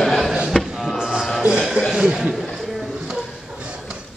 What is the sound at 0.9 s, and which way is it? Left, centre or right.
Music, centre.